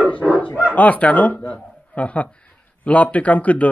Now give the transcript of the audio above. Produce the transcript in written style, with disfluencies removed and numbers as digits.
Astea, nu? Da. Aha. Lapte cam cât dă?